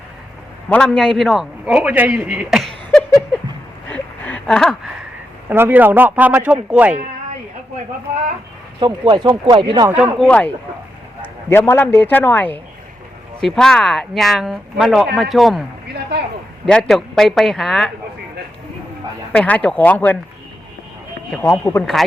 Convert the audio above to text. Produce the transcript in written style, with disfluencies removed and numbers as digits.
หมอลำใหญ่พี่น้อง โอ้ใหญ่อีหลี อ้าวเนาะพี่น้องเนาะพามาชมกล้วย เอากล้วยพ่อ ชมกล้วยชมกล้วยพี่น้องชมกล้วย เดี๋ยวหมอลำเดชะหน่อย สิผ้ายางมาเลาะมาชม เดี๋ยวจะไปหาเจ้าของเพิ่นเจ้าของผู้เพิ่นขาย